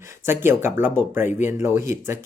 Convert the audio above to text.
จะเกี่ยวกับระบบไหลเวียนโลหิตจะ